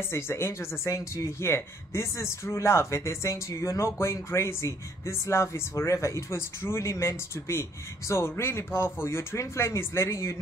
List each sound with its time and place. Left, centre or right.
0.1 s speech: left